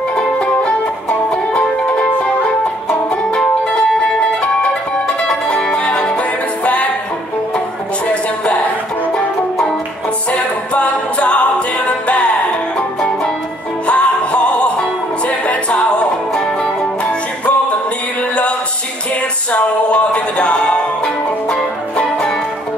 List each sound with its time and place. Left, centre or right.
1.3 s music: left
5.5 s music: centre
10.3 s a capella: left
12.7 s music: centre
19.5 s music: left